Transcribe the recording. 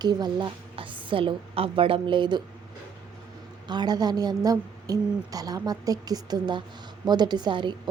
వల్ల అస్సలు అవ్వడం లేదు. ఆడదాని అందం ఇంతలా మత్తెక్కిస్తుందా? మొదటిసారి.